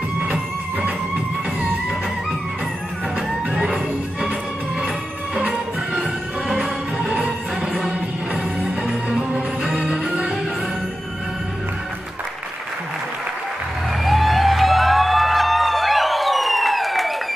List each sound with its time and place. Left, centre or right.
3.5 s music: centre
6.6 s music: centre
8.8 s music: centre
14.0 s a sound: centre